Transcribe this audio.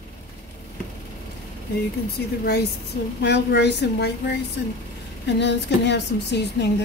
There you can see the rice, it's wild rice and white rice, and then it's going to have some seasoning.